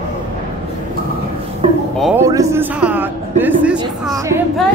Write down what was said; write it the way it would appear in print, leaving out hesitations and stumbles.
Oh, this is hot. This is hot. Champagne.